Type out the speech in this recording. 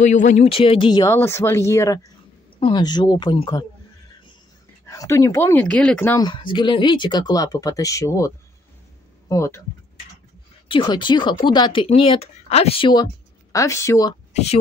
Свое вонючее одеяло с вольера. Ой, жопонька. Кто не помнит, Гелик нам с Гелем... Видите, как лапы потащил? Вот. Вот. Тихо, тихо. Куда ты? Нет. А все. А все. Все.